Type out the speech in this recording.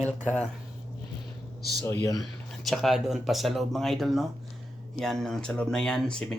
Milka. So yun. At saka doon pa sa loob, mga idol, no. Yan, ang sa loob na yan, 7.